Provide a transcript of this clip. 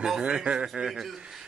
Most famous speeches.